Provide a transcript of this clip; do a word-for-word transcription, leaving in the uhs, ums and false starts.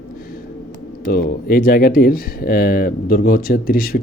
তো এই জায়গাটির দৈর্ঘ্য হচ্ছে তিরিশ ফিট।